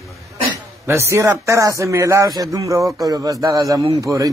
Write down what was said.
بس صرف ته راسه میلاو شه، دومره وکړو، بس دغه زمونږ پورې.